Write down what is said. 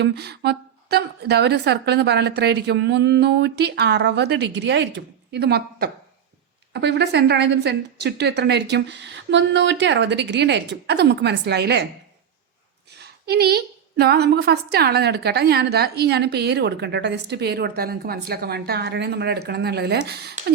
മൊത്തം ഇതാ ഒരു സർക്കിൾ എന്ന് പറഞ്ഞാൽ എത്രയായിരിക്കും? 360 ഡിഗ്രി ആയിരിക്കും ഇത് മൊത്തം. അപ്പോൾ ഇവിടെ സെൻറ്റർ ആണെങ്കിൽ ഇതിന് ചുറ്റും എത്ര ഉണ്ടായിരിക്കും? 360 ഡിഗ്രി ഉണ്ടായിരിക്കും. അത് നമുക്ക് മനസ്സിലായില്ലേ? ഇനി ഇതാ നമുക്ക് ഫസ്റ്റ് ആളെ എടുക്കട്ടെ. ഞാൻ പേര് കൊടുക്കണ്ട കേട്ടോ. ജസ്റ്റ് പേര് കൊടുത്താൽ നിങ്ങൾക്ക് മനസ്സിലാക്കാൻ വേണ്ടിയിട്ട് ആരാണെ നമ്മൾ എടുക്കണം എന്നുള്ളതിൽ. അപ്പോൾ